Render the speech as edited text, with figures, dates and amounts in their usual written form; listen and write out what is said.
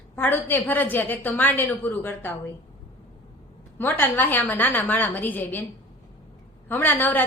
ભાડૂતને ફરજિયાત, એક તો માંડ એનું પૂરું કરતા હોય. મોટાને વાહે આમાં નાના માણા મરી જાય બેન. હમણાં નવરા.